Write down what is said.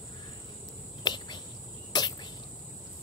Kiwi, kiwi.